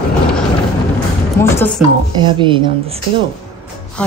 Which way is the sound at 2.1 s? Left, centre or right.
Centre.